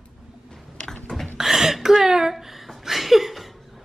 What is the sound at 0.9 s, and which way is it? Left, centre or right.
Burping, centre.